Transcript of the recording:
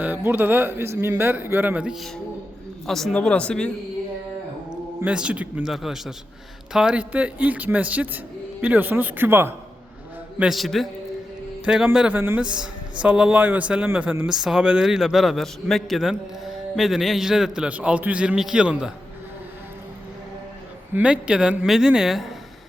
Burada da biz minber göremedik. Aslında burası bir mescit hükmünde arkadaşlar. Tarihte ilk mescit biliyorsunuz Kuba Mescidi. Peygamber Efendimiz sallallahu aleyhi ve sellem Efendimiz sahabeleriyle beraber Mekke'den Medine'ye hicret ettiler 622 yılında. Mekke'den Medine'ye.